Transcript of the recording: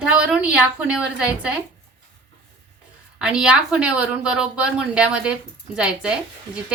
मध्यावरून या खुणेवर जायचं आहे आणि या खुणेवरून बरोबर मुंड्यामध्ये जायचं आहे, जिथे.